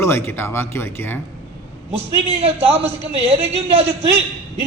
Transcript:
വായിക്കട്ടാ, ബാക്കി വായിക്കേ. മുസ്ലിമീങ്ങൾ താമസിക്കുന്ന ഏതെങ്കിലും രാജ്യത്ത്.